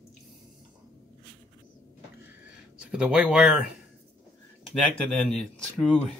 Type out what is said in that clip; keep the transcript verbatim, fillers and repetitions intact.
So get the white wire connected and you screw.